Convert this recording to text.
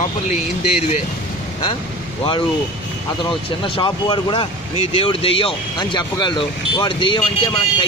Properly in their way. వాడు అతను ఒక చిన్న షాపు వాడు కూడా మీ దేవుడు దెయ్యం అని చెప్పగలడు. వాడు దెయ్యం అంటే మనకు.